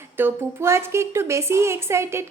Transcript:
তো পুপু আজকে একটু বেশিই এক্সাইটেড।